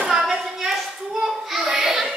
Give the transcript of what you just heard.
Nawet nie stłukły.